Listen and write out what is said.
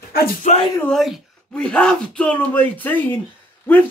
And finally, we have door number 18 with